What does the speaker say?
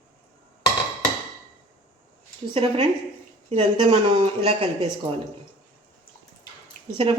చూసారా ఫ్రెండ్స్, ఇదంతా మనం ఇలా కలిపేసుకోవాలి. చూసారా?